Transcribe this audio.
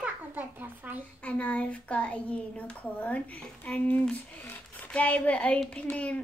Got a butterfly. And I've got a unicorn. And today we're opening